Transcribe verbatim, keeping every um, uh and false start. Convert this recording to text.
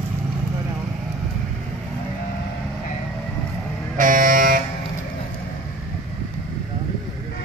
(no speech)